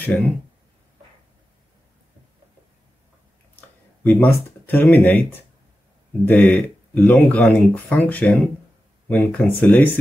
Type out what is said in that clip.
We must terminate the long-running function when cancellation